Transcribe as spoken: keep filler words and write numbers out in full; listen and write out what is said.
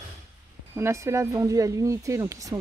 On a ceux-là vendus à l'unité, donc ils sont